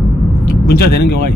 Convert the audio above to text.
문제가 되는 경우가.